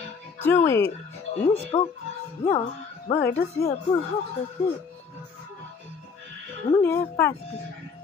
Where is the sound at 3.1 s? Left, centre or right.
Centre.